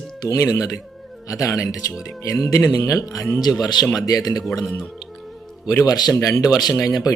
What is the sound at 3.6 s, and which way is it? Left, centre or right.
Speech, left.